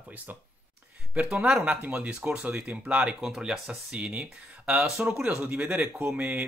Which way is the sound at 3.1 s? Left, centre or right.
Centre.